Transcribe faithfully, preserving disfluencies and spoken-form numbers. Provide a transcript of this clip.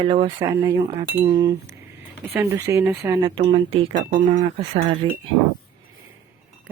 Dalawa sana yung aking isang dosena sana tong mantika ko, mga kasari.